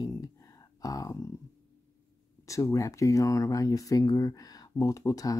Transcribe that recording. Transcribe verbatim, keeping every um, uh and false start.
Um, to wrap your yarn around your finger multiple times.